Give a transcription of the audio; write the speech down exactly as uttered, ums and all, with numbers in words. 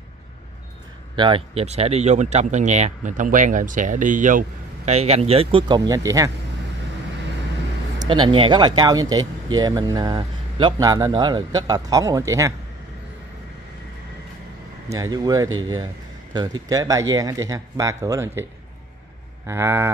Rồi, em sẽ đi vô bên trong căn nhà, mình tham quan rồi em sẽ đi vô cái ranh giới cuối cùng nha anh chị ha. Cái nền nhà rất là cao nha anh chị, về mình lót nền lên nữa là rất là thoáng luôn anh chị ha. Nhà dưới quê thì thường thiết kế ba gian anh chị ha, ba cửa luôn anh chị. À.